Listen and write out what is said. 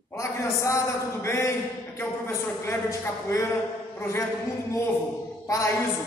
Olá, criançada, tudo bem? Aqui é o professor Kleber de Capoeira, projeto Mundo Novo, Paraíso.